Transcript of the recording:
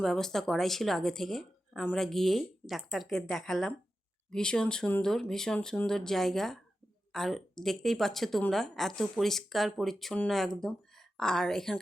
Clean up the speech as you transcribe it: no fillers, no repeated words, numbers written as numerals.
ব্যবস্থা করাই ছিল আগে থেকে। আমরা গিয়েই ডাক্তারকে দেখালাম। ভীষণ সুন্দর, ভীষণ সুন্দর জায়গা। আর দেখতেই পাচ্ছ তোমরা, এত পরিষ্কার পরিচ্ছন্ন একদম। আর এখান।